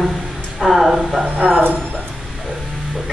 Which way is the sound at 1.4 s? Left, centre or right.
Centre.